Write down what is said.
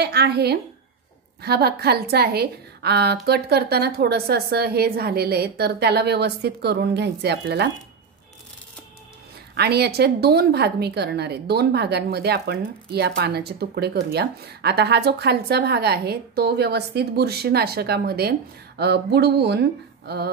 आहे हा भाग खालचा आहे, कट करताना थोडंसं असं हे झालेलं आहे, तर त्याला व्यवस्थित करून घ्यायचं आहे आपल्याला. आणि याचे दोन भाग मी करणार आहे, दोन भागांमध्ये आपण या पानाचे तुकडे करूया. आता हा जो खालचा भाग आहे तो व्यवस्थित बुरशीनाशकामध्ये बुडवून.